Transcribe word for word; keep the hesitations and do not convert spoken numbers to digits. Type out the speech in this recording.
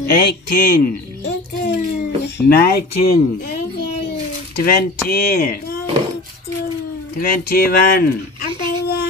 Eighteen, nineteen, twenty, twenty-one.